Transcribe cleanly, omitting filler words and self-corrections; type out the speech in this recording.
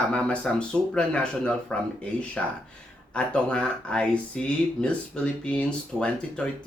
Mama Sam Supranational from Asia. Ato nga ay si Miss Philippines 2013.